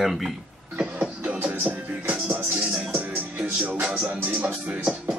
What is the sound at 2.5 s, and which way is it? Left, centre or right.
Music, centre.